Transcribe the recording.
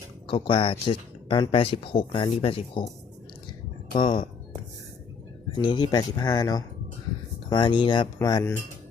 กว่าๆจะประมาณ86นะที่86ก็ อันนี้ที่ 85เนาะ ประมาณนี้นะประมาณ